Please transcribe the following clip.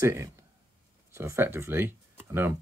Sitting. So effectively, I know I'm